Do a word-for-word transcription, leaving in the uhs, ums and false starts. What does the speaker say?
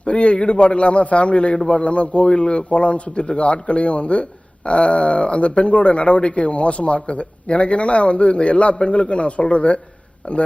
பெரிய ஈடுபாடு இல்லாமல், ஃபேமிலியில் ஈடுபாடு இல்லாமல் கோவில் கோலான்னு சுற்றிட்டு இருக்க ஆட்களையும் வந்து ஆஹ், அந்த பெண்களோட நடவடிக்கை மோசமாக்குது. எனக்கு என்னன்னா வந்து இந்த எல்லா பெண்களுக்கும் நான் சொல்றது அந்த.